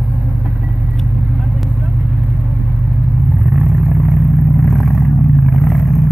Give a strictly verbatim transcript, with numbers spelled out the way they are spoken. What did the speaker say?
(no speech)